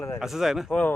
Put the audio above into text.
असंच आहे ना? हो.